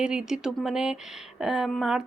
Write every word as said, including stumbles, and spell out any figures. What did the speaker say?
ರೀತಿ ತುಂಬಾ. ಮಾಡಿ.